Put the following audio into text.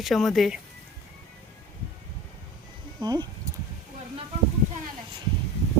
त्याच्यामध्ये. हं? वरण पण खूप छान आलाय.